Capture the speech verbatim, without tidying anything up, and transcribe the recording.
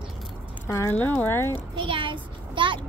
I know, right? Hey guys, that.